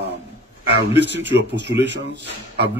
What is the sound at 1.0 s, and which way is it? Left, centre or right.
Speech, right.